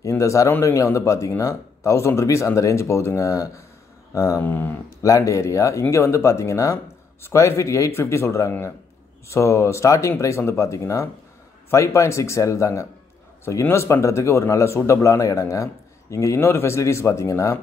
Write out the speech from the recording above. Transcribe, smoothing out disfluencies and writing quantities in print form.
இந்த சரௌண்டிங்கில் வந்து பார்த்தீங்கன்னா 1000 ருபீஸ் அந்த ரேஞ்ச் போகுதுங்க லேண்ட் ஏரியா. இங்கே வந்து பார்த்தீங்கன்னா ஸ்கொயர் ஃபீட் 850 சொல்கிறாங்க. So starting price வந்து பார்த்தீங்கன்னா 5.6 L தாங்க. ஸோ இன்வெஸ்ட் பண்ணுறதுக்கு ஒரு நல்ல சூட்டபுளான இடங்க. இங்கே இன்னொரு ஃபெசிலிட்டிஸ் பார்த்தீங்கன்னா